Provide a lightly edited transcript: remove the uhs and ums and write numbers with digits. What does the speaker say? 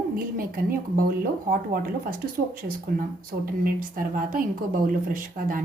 Meal మేకర్ని ఒక బౌల్లో hot వాటర్లో ఫస్ట్ సోక్ చేసుకున్నాం. సో 10 మినిట్స్ తర్వాత ఇంకో బౌల్లో ఫ్రెష్గా దాన్ని.